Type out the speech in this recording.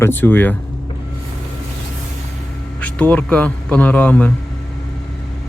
Працює шторка панорами.